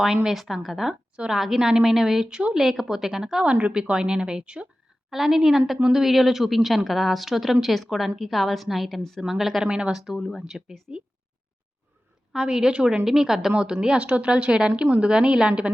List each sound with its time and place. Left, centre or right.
0.3 s a woman's voice: centre
3.4 s a woman's voice: right
5.1 s a woman's voice: centre
9.2 s a woman's voice: centre
9.6 s a woman's voice: centre
12.3 s a woman's voice: centre